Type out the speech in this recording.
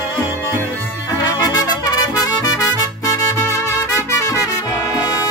Amaneció.